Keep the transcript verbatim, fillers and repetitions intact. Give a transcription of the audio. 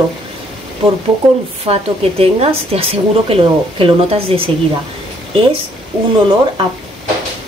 Por poco olfato que tengas, te aseguro que lo, que lo notas de seguida. Es un olor a